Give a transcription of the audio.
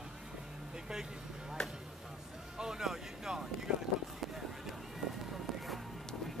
They fake it? Oh no, you gotta come see that right there.